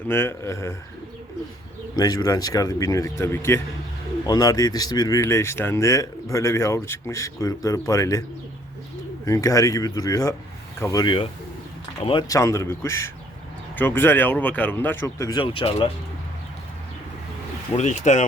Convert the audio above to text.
Mecburen çıkardık, bilmedik tabii ki. Onlar da yetişti, birbiriyle eşlendi. Böyle bir yavru çıkmış. Kuyrukları pareli. Hünkârı gibi duruyor. Kabarıyor. Ama çandır bir kuş. Çok güzel yavru bakar bunlar. Çok da güzel uçarlar. Burada iki tane.